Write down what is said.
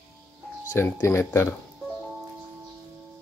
cm.